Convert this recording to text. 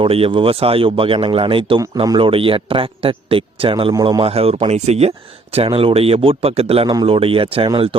விவசாய உபகரணங்கள் அனைத்தும் நம்மளுடைய tractor tech channel மூலமாக விற்பனை செய்ய சேனலுடைய போட் பக்கத்தில் நம்மளுடைய சேனல்.